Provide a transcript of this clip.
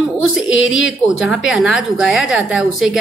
उस एरिए को जहाँ पे अनाज उगाया जाता है उसे क्या